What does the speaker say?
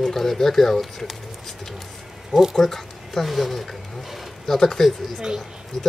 から白夜を釣ってきます。お、これ勝ったんじゃないかな。じゃあアタックフェーズいいですか。はい。 2